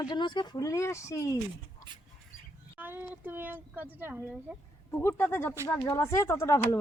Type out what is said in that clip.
জন্য আজকে ফুল নিয়ে আসছি। তুমি কতটা ভালোবাসো? পুকুরটাতে যতটা জল আছে ততটা ভালো।